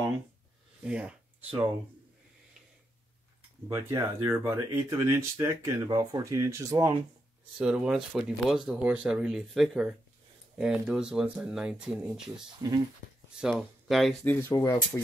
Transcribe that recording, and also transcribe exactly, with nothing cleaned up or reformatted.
Yeah. So, but yeah, they're about an eighth of an inch thick and about fourteen inches long. So the ones for Divorce the Horse are really thicker, and those ones are nineteen inches. Mm-hmm. So guys, this is what we have for you.